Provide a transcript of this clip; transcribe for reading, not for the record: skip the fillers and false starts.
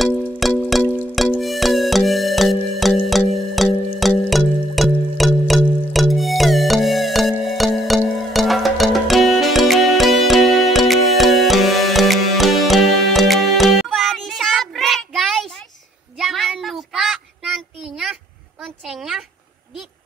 Lupa di subscribe guys. Jangan lupa nantinya loncengnya di.